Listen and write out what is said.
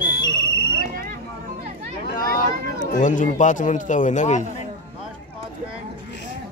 Anjul 5 minute तो हुए ना गई।